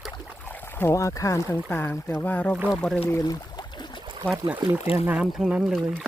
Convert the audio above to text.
หออาคารต่างๆ แต่ว่ารอบๆบริเวณ วัดน่ะมีแต่น้ำทั้งนั้นเลย